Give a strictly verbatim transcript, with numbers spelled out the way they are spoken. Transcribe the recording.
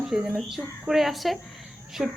সেই জন্য চুপ করে আছে। শ্যুট।